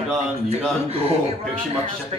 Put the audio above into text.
이란도 백신 맞기 시작했.